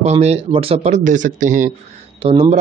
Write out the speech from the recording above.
हमें व्हाट्सएप पर दे सकते हैं। तो नंबर।